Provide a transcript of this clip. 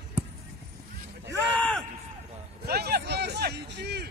Саня, иди!